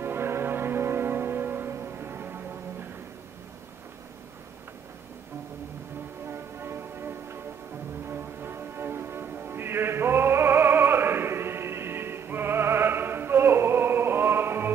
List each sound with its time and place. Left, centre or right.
0.0 s music: right
6.2 s music: right